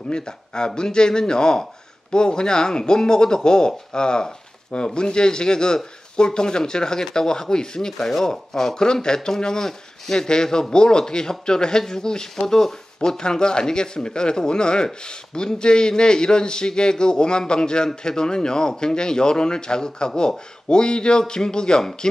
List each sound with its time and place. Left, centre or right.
0.1 s speech: left
13.2 s speech: left